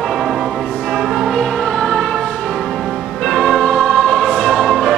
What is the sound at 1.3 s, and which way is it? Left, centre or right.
Music, centre.